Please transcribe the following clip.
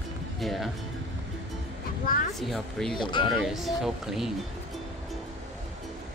Yeah. See how pretty the water is. So clean.